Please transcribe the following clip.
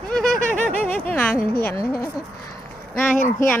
หน้าเหียนๆ หน้าเหีย